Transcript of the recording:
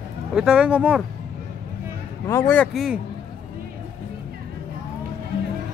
Ahorita vengo, amor. No voy aquí.